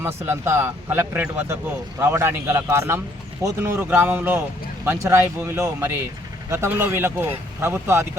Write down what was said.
గ్రామస్తులంతా collectorate వద్దకు రావడానికి గల కారణం, పోతునూరు గ్రామంలో బంచరాయి భూమిలో మరి గతంలో వీళ్లకు ప్రభుత్వ